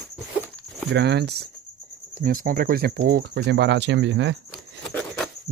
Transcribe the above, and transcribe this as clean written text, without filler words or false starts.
Grandes. Minhas compras é coisinha pouca, coisinha baratinha mesmo, né?